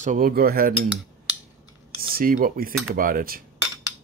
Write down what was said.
So we'll go ahead and see what we think about it.